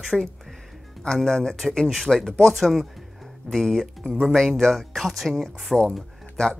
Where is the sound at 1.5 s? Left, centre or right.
Centre.